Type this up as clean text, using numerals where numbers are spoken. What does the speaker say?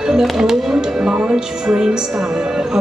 The old large frame style.